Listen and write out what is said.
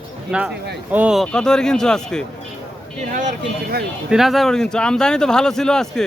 না, ও কত করে কিনছো আজকে? 3000 কিনছি ভাই। 3000 করে কিনছো। আমদানি তো ভালো ছিল আজকে।